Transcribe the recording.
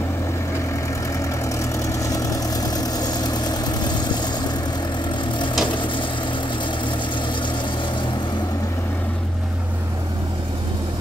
(no speech)